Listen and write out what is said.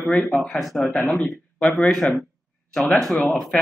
has the dynamic vibration. So that will affect.